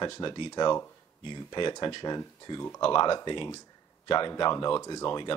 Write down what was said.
Attention to detail, you pay attention to a lot of things. Jotting down notes is only going